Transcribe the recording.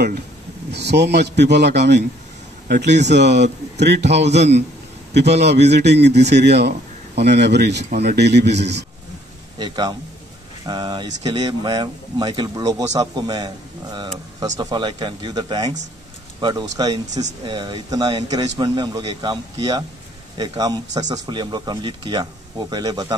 So much people are coming. At least 3,000 people are visiting this area on an average, on a daily basis. ये काम इसके लिए मैं Michael Lobo साहब को मैं first of all I can give the thanks, but उसका इतना एनकरेजमेंट में हम लोग ये काम किया, ये काम सक्सेसफुली हम लोग कंप्लीट किया, वो पहले बता।